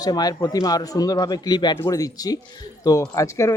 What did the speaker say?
মায়ের প্রতিমা আরও সুন্দরভাবে ক্লিপ অ্যাড করে দিচ্ছি। তো আজকের।